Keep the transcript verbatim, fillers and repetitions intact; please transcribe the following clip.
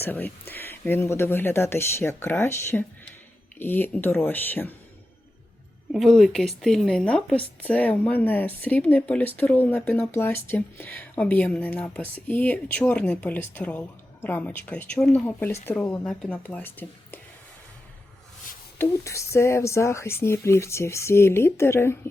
Він буде виглядати ще краще і дорожче. Великий стильний напис — це у мене срібний полістирол на пінопласті, об'ємний напис, і чорний полістирол, рамочка із чорного полістиролу на пінопласті. Тут все в захисній плівці, всі літери.